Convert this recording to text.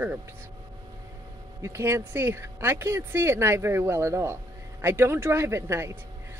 Curbs. You can't see. I can't see at night very well at all. I don't drive at night.